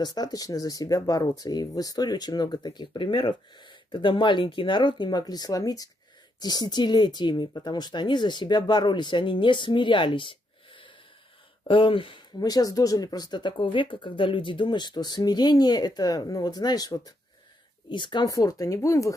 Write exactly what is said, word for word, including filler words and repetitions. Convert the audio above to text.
Достаточно за себя бороться. И в истории очень много таких примеров, когда маленький народ не могли сломить десятилетиями, потому что они за себя боролись, они не смирялись. Мы сейчас дожили просто до такого века, когда люди думают, что смирение это, ну вот знаешь, вот из комфорта не будем выходить.